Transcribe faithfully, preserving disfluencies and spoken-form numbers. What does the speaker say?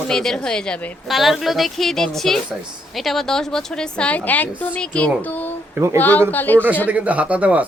মেয়েদের হয়ে যাবে। কালারগুলো দেখিয়ে দিচ্ছি। এটা আবার দশ বছরের সাইজ, একদমই কিন্তু এবং এগুলো কিন্তু পুরোটার সাথে কিন্তু হাতা দেওয়া আছে।